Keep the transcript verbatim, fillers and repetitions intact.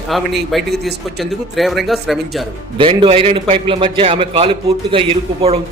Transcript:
ఆమెని బయటకు తీసుకొచ్చేందుకు తీవ్రంగా శ్రమించారు. రెండు ఐరన్ పైపుల మధ్య ఆమె కాలు పూర్తిగా ఇరుక్కుపోవడం.